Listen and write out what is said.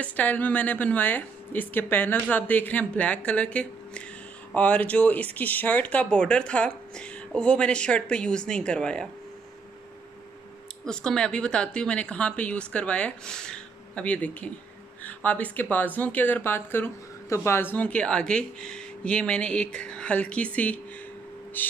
Style में मैंने बनवाया। इसके पैनल्स आप देख रहे हैं ब्लैक कलर के, और जो इसकी शर्ट का बॉर्डर था वो मैंने शर्ट पे यूज़ नहीं करवाया, उसको मैं अभी बताती हूँ मैंने कहाँ पे यूज़ करवाया। अब ये देखें, अब इसके बाजुओं की अगर बात करूँ तो बाजुओं के आगे ये मैंने एक हल्की सी।